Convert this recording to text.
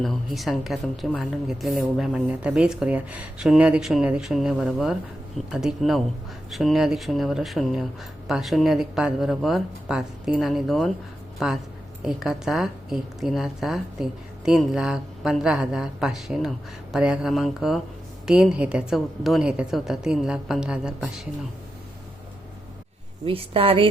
9. ही संख्या तुमची मांडून घेतलेली आहे उभ्या मांडणी. आता बेरीज करूया. 0 अधिक 0 अधिक 0 बरोबर अधिक 9. 0 अधिक 0 बरोबर 0. 5, 0 अधिक 5 बरोबर 5. 3 आणि 2 5, एकाचा 1, तीनाचा 3, 3,15,509. पर्याय क्रमांक 3 हे त्याचं, 2 हे त्याचं उत्तर, 3,15,509. विस्तारित.